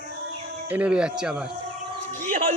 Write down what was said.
এ নেমে যাচ্ছে আবার। কি হলো?